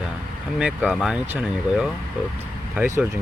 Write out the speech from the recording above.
자, 판매가 12,000원이고요. 또 다이소.